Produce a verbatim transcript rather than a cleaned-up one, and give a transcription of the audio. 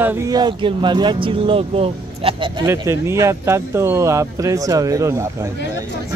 Sabía que el mariachi loco le tenía tanto aprecio a Verónica.